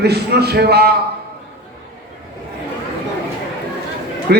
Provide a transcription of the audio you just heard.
কৃষ্ণ সেবা।